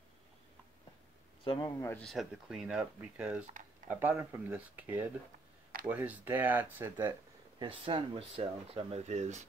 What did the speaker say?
Some of them I just had to clean up because I bought them from this kid. Well, his dad said that his son was selling some of his.